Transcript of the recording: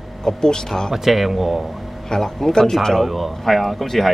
個 booster。哇，正喎，係啦，咁跟住就分晒類喎。係啊，今次係。